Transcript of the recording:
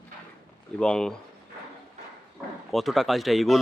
এবং কতটা কাজটা এগোলো।